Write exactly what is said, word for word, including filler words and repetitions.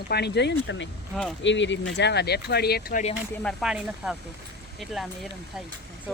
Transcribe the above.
પાણી જોયું ને તમે? હા. એવી રીતના જવા દે. અઠવાડિયે અઠવાડિયે સુધી અમારે પાણી નથી આવતું, એટલા અમે હેરાન થાય.